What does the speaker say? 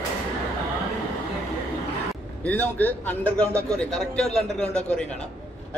ഇനി നമുക്ക് underground aquarium, correct ആയിട്ടുള്ള അണ്ടർഗ്രൗണ്ട് അക്വേറിയം കാണാം.